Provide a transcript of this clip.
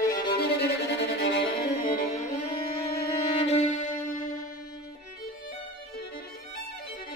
(no speech)